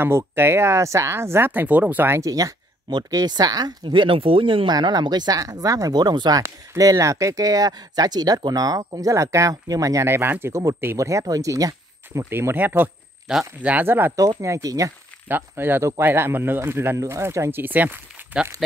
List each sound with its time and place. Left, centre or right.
0.0 s speech: right
2.1 s speech: right
3.8 s speech: right
4.7 s speech: right
5.4 s speech: right
6.8 s speech: right
10.0 s speech: right
11.0 s speech: right
14.4 s speech: right
15.2 s speech: right